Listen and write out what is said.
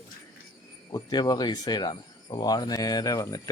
കുത്തിയ ഭാഗം ഈ സൈഡാണ്. അപ്പോൾ വാൾ നേരെ വന്നിട്ട്.